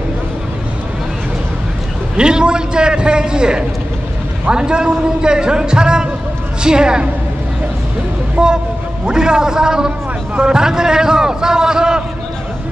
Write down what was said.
일몰제 폐지, 안전운임제 전차량 시행, 꼭 우리가 단결해서 싸워서.